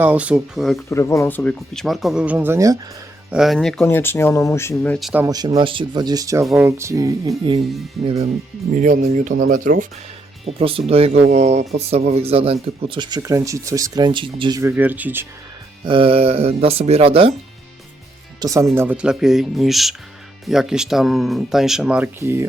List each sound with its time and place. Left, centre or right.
0.0 s speech: centre
0.9 s speech: centre
3.3 s speech: centre
5.2 s speech: centre
6.4 s speech: centre
6.7 s speech: centre
8.0 s speech: right
10.4 s speech: right
15.8 s speech: right
18.3 s speech: centre